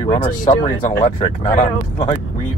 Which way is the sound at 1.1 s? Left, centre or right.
Left.